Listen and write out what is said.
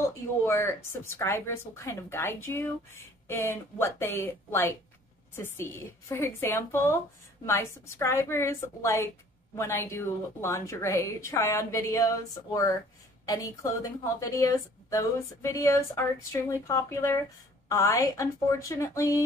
Your subscribers will kind of guide you in what they like to see. For example, my subscribers like when I do lingerie try-on videos or any clothing haul videos. Those videos are extremely popular. I unfortunately